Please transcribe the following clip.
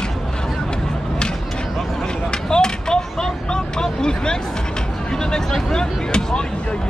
Up, up, up, up, up. Who's next? You the next, my friend? Oh, yeah.